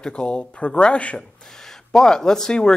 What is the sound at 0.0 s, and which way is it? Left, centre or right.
Speech, centre.